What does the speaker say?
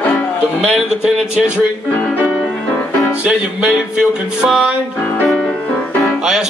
The man in the penitentiary said you made him feel confined. I asked.